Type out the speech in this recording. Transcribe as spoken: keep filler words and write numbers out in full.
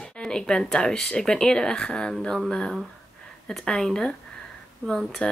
En ik ben thuis. Ik ben eerder weggegaan dan uh, het einde. Want uh,